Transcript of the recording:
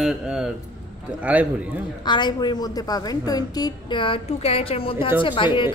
2.5 ভরি। হ্যাঁ, 2.5 ভরির মধ্যে পাবেন, 22 ক্যারেটের মধ্যে আছে। বাইরের।